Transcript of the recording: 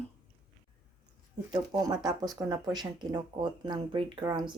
Ito po, matapos ko na po siyang kinukot ng breadcrumbs.